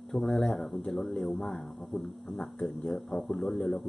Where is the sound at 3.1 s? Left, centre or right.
Centre.